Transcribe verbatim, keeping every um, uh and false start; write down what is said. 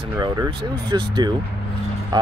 And rotors. It was just due.